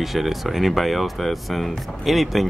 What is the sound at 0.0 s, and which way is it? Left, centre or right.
Speech, centre.